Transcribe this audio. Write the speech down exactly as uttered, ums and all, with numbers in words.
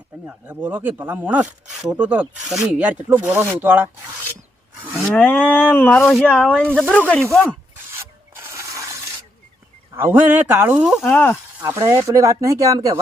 તમે હવે બોલો કે ભલા માણસ છોટું તો તમે યાર કેટલું બોલો છો ઉતવાળા. હે, મારો છે આવવાની જબરું કર્યું કોણ. આવું હોય ને કાળું. હા. આપણે પેલી વાત નહીં કે આમ કે.